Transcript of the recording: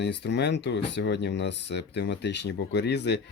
Інструменту. Сьогодні у нас пневматичні бокорізи.